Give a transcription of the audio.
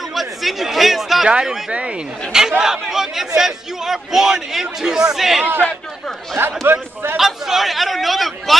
What sin you can't stop Died in vain. In that book it says you are born into sin. That book says I'm sorry, I don't know the Bible.